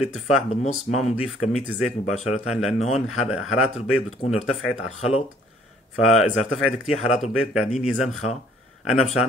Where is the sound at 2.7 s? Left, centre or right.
Left.